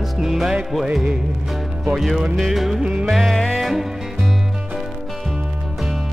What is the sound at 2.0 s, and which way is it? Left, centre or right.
Music, centre.